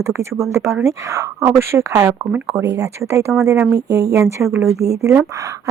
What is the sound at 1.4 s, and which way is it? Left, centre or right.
Speech, right.